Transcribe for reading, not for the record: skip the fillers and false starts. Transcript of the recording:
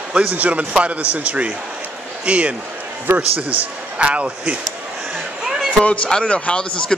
Ladies and gentlemen, fight of the century, Ian versus Ali. Folks, I don't know how this is going